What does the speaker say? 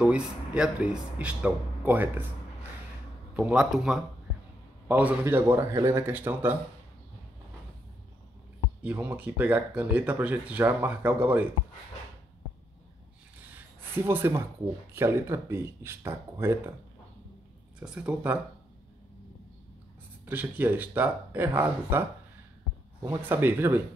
2 e a 3 estão corretas. Vamos lá, turma. Pausa no vídeo agora, relendo a questão, tá? E vamos aqui pegar a caneta pra gente já marcar o gabarito. Se você marcou que a letra B está correta, você acertou, tá? Esse trecho aqui está errado, tá? Vamos aqui saber, veja bem.